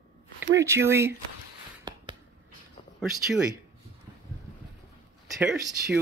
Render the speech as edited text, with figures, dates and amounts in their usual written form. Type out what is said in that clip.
Come here, Chewy. Where's Chewy? There's Chewy.